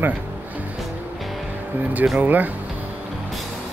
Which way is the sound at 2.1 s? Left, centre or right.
Right.